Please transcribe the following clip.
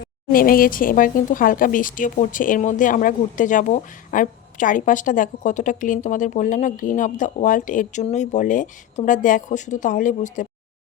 নেমে গেছি, এবার কিন্তু হালকা বৃষ্টিও পড়ছে, এর মধ্যে আমরা ঘুরতে যাব। আর চারিপাশটা দেখো কতটা ক্লিন, তোমাদের বললাম না green of the world এর জন্যই বলে, তোমরা দেখো শুধু তাহলে বুঝতে।